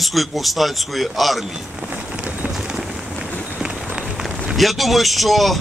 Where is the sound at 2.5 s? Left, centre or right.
Centre.